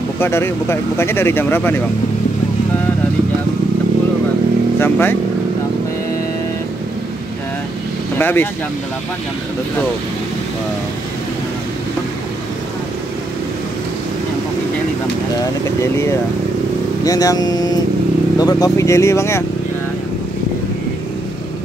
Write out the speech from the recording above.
Bukanya dari jam berapa nih, Bang? Buka dari jam 10, Bang. Sampai? Sampai ya, sampai habis. Jam 8, jam 9. Tutup. Wow. Ini yang kopi jelly, Bang ya. Ya, ini ke jelly ya. Ini yang double coffee jelly, Bang ya? Ya, yang kopi jelly.